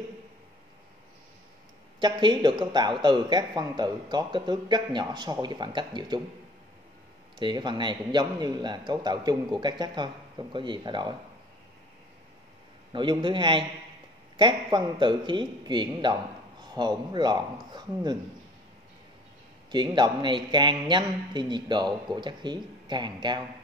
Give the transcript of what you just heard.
Chất khí được cấu tạo từ các phân tử có kích thước rất nhỏ so với khoảng cách giữa chúng. Thì cái phần này cũng giống như là cấu tạo chung của các chất thôi, không có gì thay đổi. Nội dung thứ hai, các phân tử khí chuyển động hỗn loạn không ngừng. Chuyển động này càng nhanh thì nhiệt độ của chất khí càng cao.